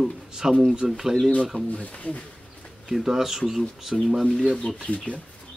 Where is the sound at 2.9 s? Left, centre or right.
Centre.